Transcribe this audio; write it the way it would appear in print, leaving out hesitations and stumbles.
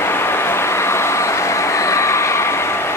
(no speech)